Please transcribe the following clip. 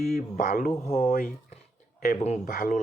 ভালো হয় এবং ভালো।